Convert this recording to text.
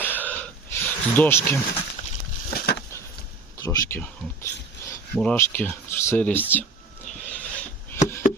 З дошки. Трошки от, мурашки, сирість.